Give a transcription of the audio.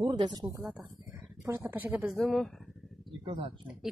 Kurde, coś mi tu lata. Poszedł na pasieka bez dymu. I kozaczy. I